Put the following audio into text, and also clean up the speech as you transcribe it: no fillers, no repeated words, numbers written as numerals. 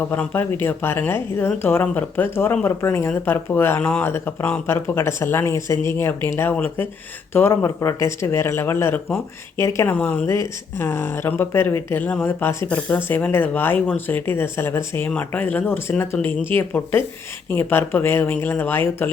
அப்புறம்ப்பா video பாருங்கள். இது வந்து துவரம்பருப்பு. துவரம்பருப்பில் நீங்கள் வந்து பருப்பு அணம், அதுக்கப்புறம் பருப்பு கடைசல்லாம் நீங்கள் செஞ்சீங்க அப்படின்னா உங்களுக்கு துவரம்பருப்போட டேஸ்ட்டு வேறு லெவலில் இருக்கும். இயற்கையாக நம்ம வந்து ரொம்ப பேர் வீட்டில் நம்ம வந்து பாசிப்பருப்பு தான் செய்ய வேண்டியது, வாயுன்னு சொல்லிட்டு இதை சில பேர் செய்ய மாட்டோம். இதில் வந்து ஒரு சின்ன துண்டு இஞ்சியை போட்டு நீங்கள் பருப்பை வேக வைங்கள, அந்த வாயு தொல்லை.